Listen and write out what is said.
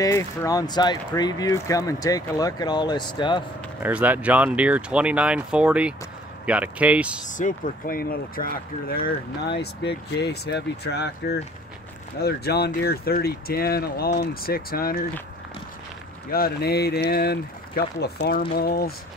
For on-site preview, come and take a look at all this stuff. There's that John Deere 2940. Got a case. Super clean little tractor there. Nice big case, heavy tractor. Another John Deere 3010, a long 600. Got an 8 end, a couple of Farmalls.